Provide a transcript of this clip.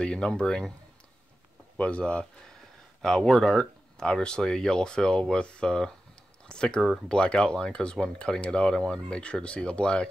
The numbering was WordArt, obviously a yellow fill with thicker black outline, because when cutting it out I wanted to make sure to see the black.